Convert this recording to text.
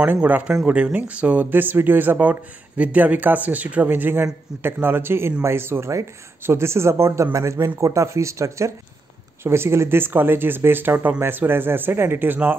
Morning, good afternoon, good evening. So this video is about Vidyavikas Institute of Engineering and Technology in Mysore, right? So this is about the management quota fee structure. So basically this college is based out of Mysore, as I said, and it is now